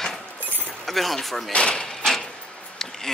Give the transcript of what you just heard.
I've been home for a minute.